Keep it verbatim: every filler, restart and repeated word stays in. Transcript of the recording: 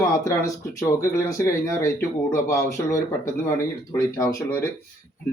മാത്രമാണ്. Stock clearance കഴിഞ്ഞാൽ rate കൂടും. അപ്പോൾ ആവശ്യമുള്ളവർ പെട്ടെന്ന് വേണമെങ്കിൽ എടുത്തോളിട്ട്. ആവശ്യമുള്ളവർ.